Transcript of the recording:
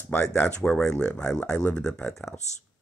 That's where I live. I live in the penthouse.